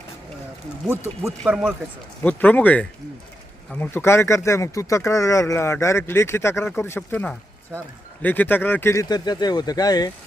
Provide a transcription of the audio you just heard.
Booth booth प्रमुख आहे sir. Booth प्रमुख आहे. हा, मग तू कार्यकर्ता आहे, मग तू तक्रार डायरेक्ट लेखी तक्रार करू शकतो ना? सर. लेखी तक्रार केली तर त्याचं हे होतं काय आहे.